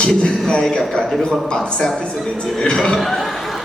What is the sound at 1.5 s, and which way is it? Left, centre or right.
Speech, left.